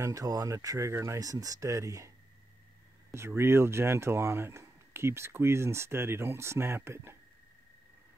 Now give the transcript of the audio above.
Gentle on the trigger, nice and steady. Just real gentle on it. Keep squeezing steady, don't snap it.